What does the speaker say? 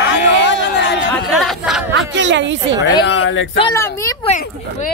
¿A quién le dice? Bueno, Alexandra. Solo a mí, pues.